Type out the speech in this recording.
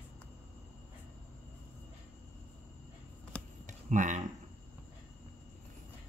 Mạng.